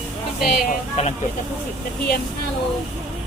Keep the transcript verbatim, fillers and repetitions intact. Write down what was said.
พริกแดง กำลังจด กระเทียมห้าโล